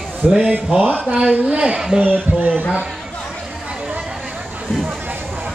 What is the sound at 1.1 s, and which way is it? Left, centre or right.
Speech, right.